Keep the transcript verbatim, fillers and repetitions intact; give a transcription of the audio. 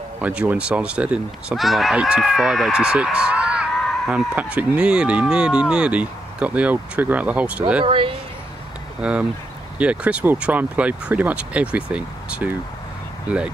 I joined Sanderstead in something like eighty-five, eighty-six, and Patrick nearly, nearly, nearly got the old trigger out of the holster there. Um, yeah, Chris will try and play pretty much everything to leg.